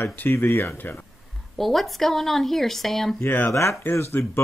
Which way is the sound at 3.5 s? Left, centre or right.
Left.